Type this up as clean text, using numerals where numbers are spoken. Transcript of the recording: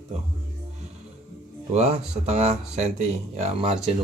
Tuh. 2,5 cm ya margin.